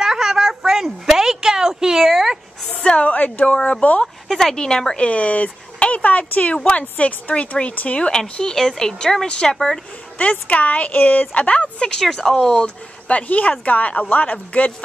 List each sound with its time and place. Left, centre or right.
0.0 s a sound: centre
3.0 s speech: left
4.0 s a sound: centre
4.6 s speech: centre; by 7.4 s left
8.1 s speech: centre
10.2 s speech: left
12.2 s speech: centre
12.5 s speech: left